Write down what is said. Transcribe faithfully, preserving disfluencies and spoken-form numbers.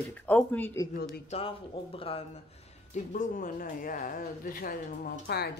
Ik ook niet. Ik wil die tafel opruimen. Die bloemen, nou ja, er zijn er nog maar een paar.